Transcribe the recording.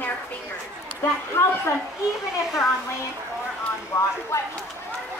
Their fingers. That helps them even if they're on land or on water.